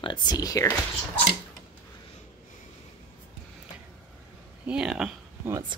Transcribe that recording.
Let's see here. Yeah, what's